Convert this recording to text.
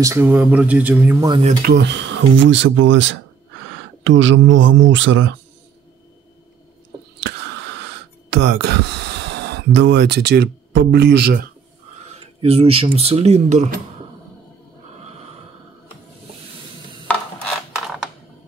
Если вы обратите внимание, то высыпалось тоже много мусора. Так, давайте теперь поближе изучим цилиндр.